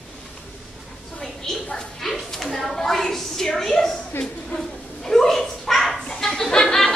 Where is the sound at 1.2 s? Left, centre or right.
Centre.